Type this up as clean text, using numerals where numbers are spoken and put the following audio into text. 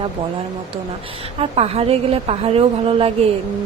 বলার মতো না। আর পাহাড়ে গেলে পাহাড়েও ভালো লাগে।